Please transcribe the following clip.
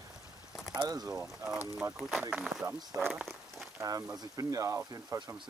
Also, mal kurz wegen Samstag. Also ich bin ja auf jeden Fall schon ein bisschen